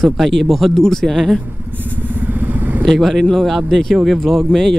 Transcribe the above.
तो भाई ये बहुत दूर से आए हैं। एक बार इन लोग आप देखे होंगे व्लॉग में, ये।